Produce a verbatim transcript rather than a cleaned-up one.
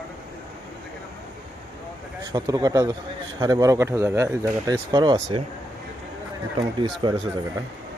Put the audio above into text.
সতেরো কাঠা, সাড়ে বারো কাঠা জায়গা। এই জায়গাটা স্কোয়ারও আছে, মোটামুটি স্কোয়ার আছে জায়গাটা।